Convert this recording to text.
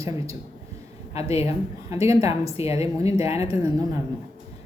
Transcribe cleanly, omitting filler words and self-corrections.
ശമിച്ചു. അദ്ദേഹം അധികം താമസിയാതെ മുനി ധ്യാനത്തിൽ നിന്നുണർന്നു.